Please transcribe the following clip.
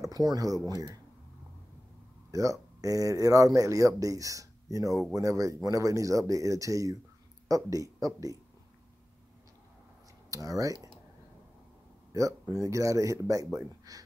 The Pornhub on here. Yep. And it automatically updates, you know, whenever it needs to update, it'll tell you update, update. All right. Yep. And get out of it, hit the back button.